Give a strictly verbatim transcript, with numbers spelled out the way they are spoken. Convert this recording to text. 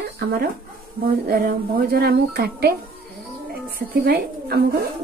ଆମର ବହୁତ ଜୋର ଆମକୁ କାଟେ, ସେଥିପାଇଁ ଆମକୁ।